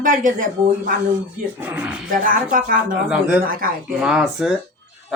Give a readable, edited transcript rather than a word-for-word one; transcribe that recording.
যাদের মা আছে।